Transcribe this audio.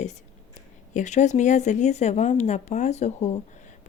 Якщо змія залізе вам на пазуху,